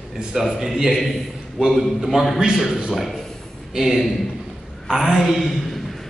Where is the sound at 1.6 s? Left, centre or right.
Right.